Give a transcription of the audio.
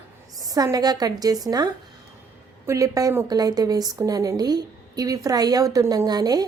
సన్నగా కట్ చేసిన ఉల్లిపాయ ముక్కలు అయితే వేసుకున్నానండి. ఇవి ఫ్రై అవుతుండగానే.